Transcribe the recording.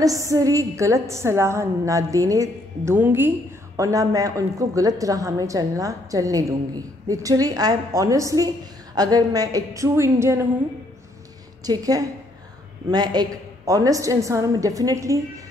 Unnecessary गलत सलाह ना देने दूंगी और ना मैं उनको गलत राह में चलने दूंगी। Literally I am honestly, अगर मैं एक ट्रू इंडियन हूँ, ठीक है, मैं एक ऑनेस्ट इंसान हूँ, मैं डेफिनेटली।